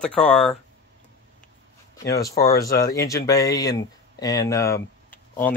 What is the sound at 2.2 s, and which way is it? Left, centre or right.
Speech, left.